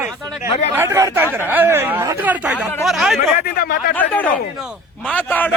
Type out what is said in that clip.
ನಾಟಕ ಆಡ್ತಾ ಇದ್ದಾರೆ. ಏಯ್, ನಾಟಕ ಆಡ್ತಾ ಇದ್ದಾರೆ. ಆಯ್ತು. ಮರ್ಯಾದೆಯಿಂದ ಮಾತಾಡ್ತಾ ಇದೀವಿ ನಾವು. ಮಾತಾಡು.